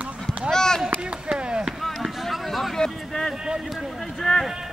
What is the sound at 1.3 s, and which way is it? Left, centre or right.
Chop, right.